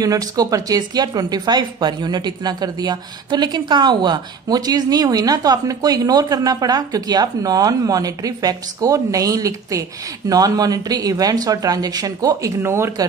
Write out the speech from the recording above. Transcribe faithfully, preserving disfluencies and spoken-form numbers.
Units को purchase किया, twenty five per unit इतना कर दिया। तो लेकिन कहाँ हुआ, वो चीज नहीं हुई ना, तो आपने को इग्नोर करना पड़ा, क्योंकि आप non monetary facts को नहीं लिखते, non monetary events और ट्रांजेक्शन को इग्नोर कर।